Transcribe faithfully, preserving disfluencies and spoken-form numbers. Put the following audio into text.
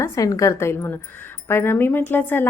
Send करता येईल म्हणून. पण मी म्हटलं चला.